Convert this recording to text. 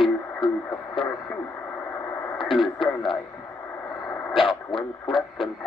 3 to 4 feet. Tuesday night. South winds less than